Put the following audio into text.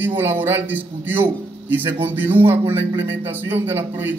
Laboral discutió y se continúa con la implementación de las proyecciones.